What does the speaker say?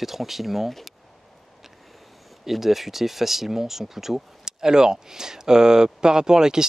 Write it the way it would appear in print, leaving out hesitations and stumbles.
Tranquillement et d'affûter facilement son couteau. Alors, par rapport à la question